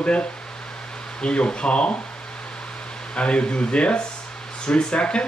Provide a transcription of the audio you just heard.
Bit in your palm, and you do this 3 seconds.